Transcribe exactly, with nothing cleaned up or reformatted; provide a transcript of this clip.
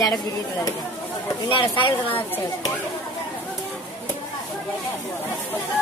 একটা ভিডিও তুলে দিবে। সাইকেল বানাচ্ছে।